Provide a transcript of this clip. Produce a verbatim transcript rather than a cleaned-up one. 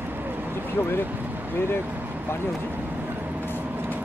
이제 비가 왜 이래, 왜 이래 많이 오지?